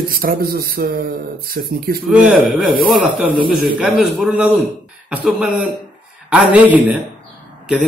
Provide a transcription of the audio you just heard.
Της τράπεζας της Εθνικής. Βέβαια, βέβαια. Όλα αυτά νομίζω οι κάμερες μπορούν να δουν. Αυτό αν έγινε και δεν